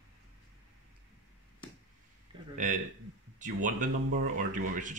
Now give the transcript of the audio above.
Do you want the number or do you want me to